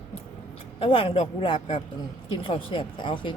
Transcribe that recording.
ระหว่างดอกกุหลาบกับกินข้าวแซ่บก็เอากิน